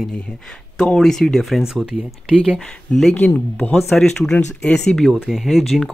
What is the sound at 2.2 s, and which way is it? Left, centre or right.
Speech, centre.